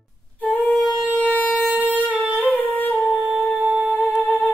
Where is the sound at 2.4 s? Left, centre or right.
Left.